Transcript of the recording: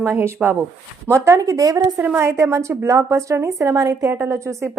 మహేష్ బాబు. మొత్తానికి దేవర సినిమా అయితే మంచి బ్లాక్ బస్టర్ అని సినిమాని థియేటర్లో చూసి.